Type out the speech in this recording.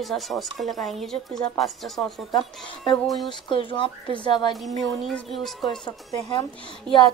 Pizza sauce का लगाएंगे, जो pizza pasta sauce होता है मैं वो यूज़ कर रही हूँ। आप पिज़्ज़ा वाली मेयोनीज़ भी यूज़ कर सकते हैं या।